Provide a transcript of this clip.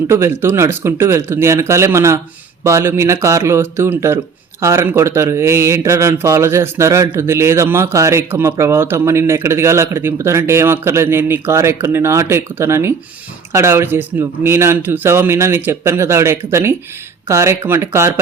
వెళ్తూ నడుచుకుంటూ వెళ్తుంది. వెనకాలే మన బాలు మీనా కారులో వస్తూ ఉంటారు. హారన్ కొడతారు. ఏంట్రా నన్ను ఫాలో చేస్తున్నారా అంటుంది. లేదమ్మా కారు ఎక్కమ్మా ప్రభావతమ్మ, నిన్ను ఎక్కడ దిగాలో అక్కడ దింపుతానంటే ఏం అక్కర్లేదు, నేను నీ కారు ఎక్కను, నేను ఆటో ఎక్కుతానని హడావిడి చేసింది. మీనాని చూసావా మీనా, నేను చెప్పాను కదా ఆవిడ ఎక్కుతని, కారు ఎక్కమంటే కారు.